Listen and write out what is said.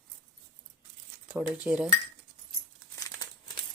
थोडं जिरं.